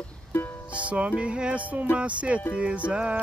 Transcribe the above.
Só me resta uma certeza.